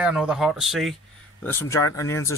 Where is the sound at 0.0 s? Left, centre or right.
Centre.